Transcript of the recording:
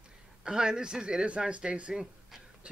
Hi, this is It Is I, Stacy.